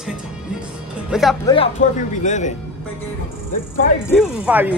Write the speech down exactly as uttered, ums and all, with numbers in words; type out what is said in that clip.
Look how, look how poor people be living. They probably people probably be